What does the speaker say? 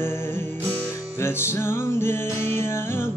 That someday I'll